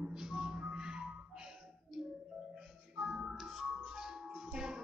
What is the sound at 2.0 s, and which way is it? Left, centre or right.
Music, centre.